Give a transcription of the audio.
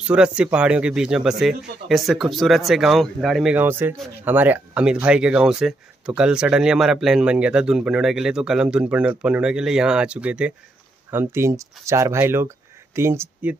खूबसूरत सी पहाड़ियों के बीच में बसे इस खूबसूरत से गांव दाड़मी गांव से, हमारे अमित भाई के गांव से। तो कल सडनली हमारा प्लान बन गया था दून पनोड़ा के लिए, तो कल हम दून पनोड़ा के लिए यहाँ आ चुके थे। हम 3-4 भाई लोग, तीन ये।